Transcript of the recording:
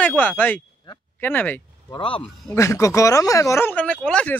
কোৱা ভাই, কেনে ভাই? গৰম। গৰম, গৰম কাৰণে ক'লা।